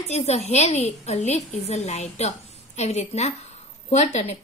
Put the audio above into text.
Is a heavy, a leaf is a light. એવી રીતના hot અને.